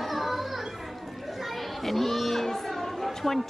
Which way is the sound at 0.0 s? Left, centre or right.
Centre.